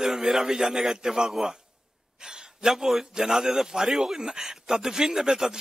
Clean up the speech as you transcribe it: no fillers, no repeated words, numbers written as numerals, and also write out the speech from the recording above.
मेरा भी जाने का इत्तेफाक हुआ। जब वो जनाजे से फारिग हो, तदफीन में।